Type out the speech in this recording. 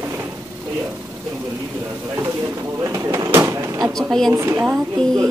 At saka yan si ate.